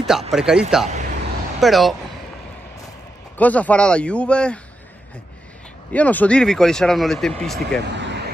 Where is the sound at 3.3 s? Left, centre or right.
Centre.